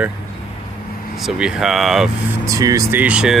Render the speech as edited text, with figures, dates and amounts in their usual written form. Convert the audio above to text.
So we have two stations.